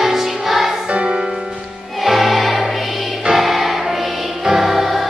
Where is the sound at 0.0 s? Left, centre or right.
Centre.